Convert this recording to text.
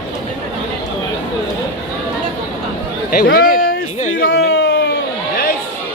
జై.